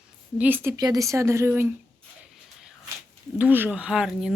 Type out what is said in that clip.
250 гривень. Дуже гарні.